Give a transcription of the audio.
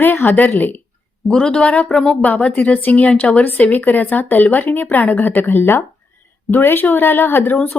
धुळे हादरले. गुरुद्वारा प्रमुख बाबा तीरथसिंग यांच्यावर सेवेकऱ्याचा तलवारीने प्राणघातक हल्ला. धुळे शहराला हादरवून.